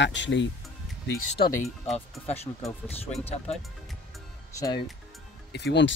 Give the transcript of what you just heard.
Actually, the study of professional golfers' swing tempo. So if you wanted